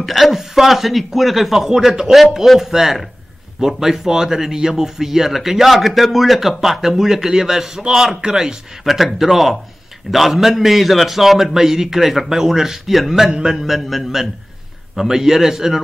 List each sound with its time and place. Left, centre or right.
0.0 s a man's voice: centre